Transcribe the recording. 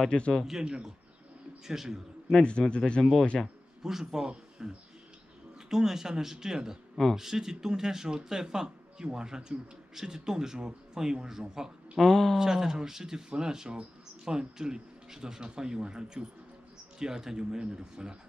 就说验证过，确实有的。那你怎么知道？就是摸一下。不是包，冬暖夏暖是这样的。尸体冬天时候再放一晚上，就尸体冻的时候放一晚上融化。夏天时候尸体腐烂的时候放这里石头上放一晚上，就第二天就没有那种腐烂。